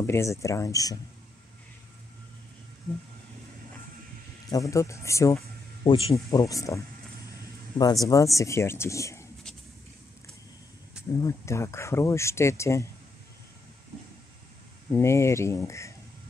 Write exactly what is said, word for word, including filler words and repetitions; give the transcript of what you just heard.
Обрезать раньше. А вот тут все очень просто. Бац-бац и фертик. Вот так. Фройштете Неринг.